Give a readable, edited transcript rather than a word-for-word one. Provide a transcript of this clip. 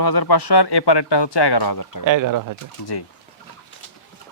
1500 আর এপারেরটা হচ্ছে 11,000 টাকা। 11,000। জি।